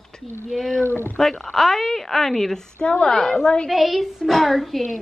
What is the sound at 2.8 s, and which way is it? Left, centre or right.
Speech, left.